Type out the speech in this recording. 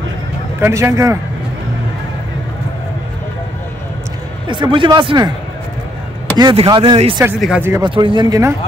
Condition का इसके मुझे बात सुने, ये दिखा दें, इस साइड से दिखा दीजिएगा बस थोड़ी इंजन की ना।